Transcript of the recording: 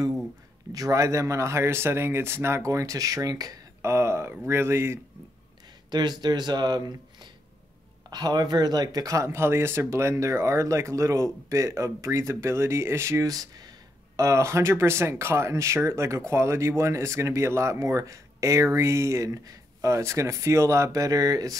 Dry them on a higher setting, it's not going to shrink. Really, there's however, like the cotton polyester blend, there are like a little bit of breathability issues. A 100% cotton shirt, like a quality one, is going to be a lot more airy and it's going to feel a lot better. It's